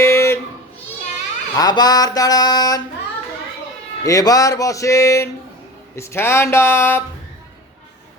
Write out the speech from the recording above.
আবার দাঁড়ান, এবার বসেন। Stand up.